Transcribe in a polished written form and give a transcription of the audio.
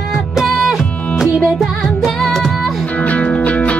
って決めたんだ。